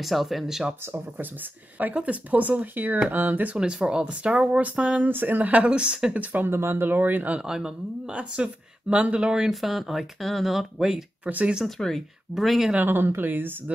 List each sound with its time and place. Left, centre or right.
0.0 s speech: centre
1.8 s speech: right
3.5 s speech: centre
5.0 s speech: right
5.7 s speech: centre
6.4 s speech: right
7.3 s speech: centre
8.1 s speech: right
9.5 s speech: centre
11.2 s speech: right
11.8 s speech: centre
12.4 s speech: centre
12.7 s speech: right